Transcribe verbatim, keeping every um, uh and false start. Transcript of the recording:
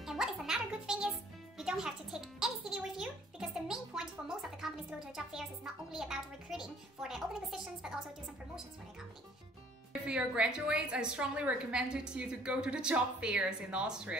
And what is another good thing is you don't have to take any C V with you, because the main point for most of the companies to go to the job fairs is not only about recruiting for their opening positions, but also do some promotions for their company. If you're graduates, I strongly recommend it to you to go to the job fairs in Austria.